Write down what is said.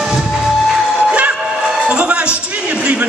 Jo, a wou war ech stehen geblieben?